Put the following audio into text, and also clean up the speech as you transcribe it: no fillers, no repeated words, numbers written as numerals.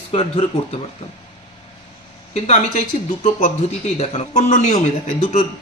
Square ধরে করতে পারতাম, কিন্তু আমি চাইছি দুটো পদ্ধতিতেই দেখানো, অন্য নিয়মে দেখাই, দুটো।